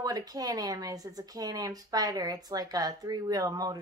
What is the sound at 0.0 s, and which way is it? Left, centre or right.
Speech, right.